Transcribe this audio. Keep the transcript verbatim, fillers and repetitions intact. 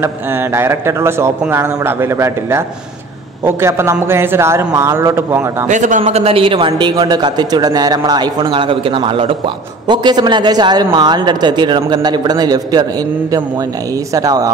ഡയറക്റ്റായിട്ടുള്ള ഷോപ്പും കാണുന്ന ഇവിടെ അവൈലബിൾ ആയിട്ടില്ല. ഓക്കെ, അപ്പം നമുക്ക് നൈസായിട്ട് ആ ഒരു മാളിലോട്ട് പോകാം കേട്ടോ. ഗൈസ്, അപ്പോൾ നമുക്ക് എന്തായാലും ഈ ഒരു വണ്ടിയും കൊണ്ട് കത്തിച്ചുവിടാൻ നേരെ നമ്മൾ ഐഫോണും കാണൊക്കെ വിൽക്കുന്ന മാളിലോട്ട് പോകാം. ഓക്കെ, നമ്മൾ ഏകദേശം ആ ഒരു മാളിന്റെ അടുത്ത് എത്തിയിട്ട് നമുക്ക് എന്തായാലും ഇവിടെ നിന്ന് ലെഫ്റ്റ്. എന്റെ മോൻ നൈസായിട്ട്.